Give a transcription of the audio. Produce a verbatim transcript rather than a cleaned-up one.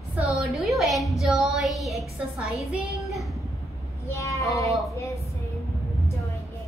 So do you enjoy exercising? Yeah, Oh. I just enjoy.